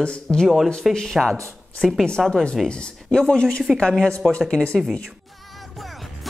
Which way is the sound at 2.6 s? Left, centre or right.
Left.